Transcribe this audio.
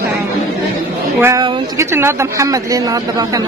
وانت جيت النهارده محمد ليه النهارده بقى كان؟